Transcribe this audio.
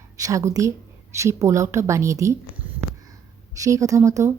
সাগু দিয়ে সেই পোলাওটা বানিয়ে দিই। সেই কথা মতো।